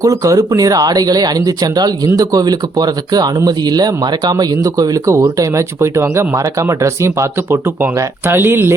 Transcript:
கருப்பு நிற ஆடைகளை அணிந்து சென்றால் இந்த கோவிலுக்கு போறதுக்கு அனுமதி இல்ல. மறக்காம இந்த கோவிலுக்கு ஒரு டைம் ஆச்சு போயிட்டு வாங்க. மறக்காம ட்ரெஸ்ஸையும் பார்த்து போட்டு போங்க. தளி.